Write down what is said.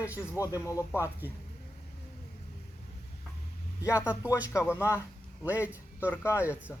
Плечі зводимо лопатки. П'ята точка, вона ледь торкається.